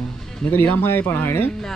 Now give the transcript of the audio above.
මේක ඩිරම් 6.50 නේ.